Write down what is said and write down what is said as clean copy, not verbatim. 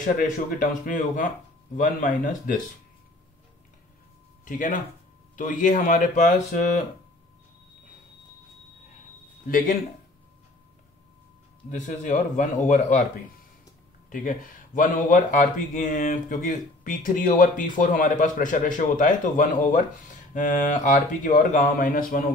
Ratio की terms में होगा 1 माइनस this, ठीक है ना। तो ये हमारे पास, लेकिन this is your 1 over RP, ठीक है, 1 ओवर RP, क्योंकि P3 over P4 हमारे पास प्रेशर रेशियो होता है, तो 1 ओवर RP की power gamma minus 1।